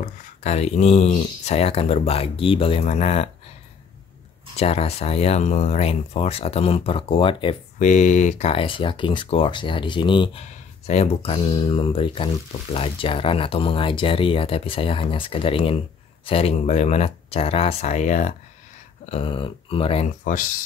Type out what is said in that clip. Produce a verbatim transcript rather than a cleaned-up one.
Kali ini saya akan berbagi bagaimana cara saya mereinforce atau memperkuat F W K S ya, King's Quartz ya. Di sini saya bukan memberikan pelajaran atau mengajari ya, tapi saya hanya sekadar ingin sharing bagaimana cara saya eh, mereinforce.